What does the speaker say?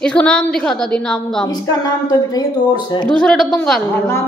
इसको नाम दिखा दादी, नाम गाम। इसका नाम तो बेटा ये तो और सै। दूसरे डब्बे में घाल लियो। नाम।